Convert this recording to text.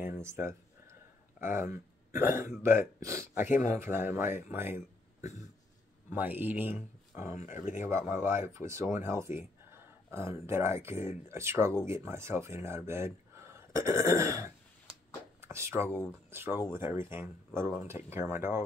And stuff. But I came home from that, and my eating, everything about my life was so unhealthy that I struggled getting myself in and out of bed. Struggled with everything, let alone taking care of my dog.